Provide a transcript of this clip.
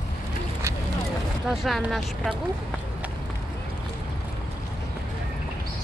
Продолжаем нашу прогулку.